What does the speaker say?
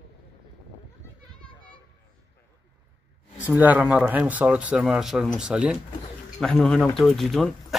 بسم الله الرحمن الرحيم، والصلاة والسلام على أشرف المرسلين. نحن هنا متواجدون.